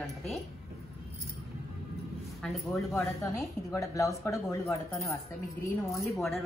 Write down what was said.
ఉంటుంది. And gold బార్డర్తోనే ఇది కూడా బ్లౌజ్ కూడా గోల్డ్ బార్డర్తోనే వస్తాయి. మీకు green only border.